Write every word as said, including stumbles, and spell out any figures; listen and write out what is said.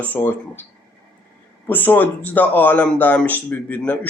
Soyutmur. Bu soyuducu da aləm dəymişdi bir-birinə.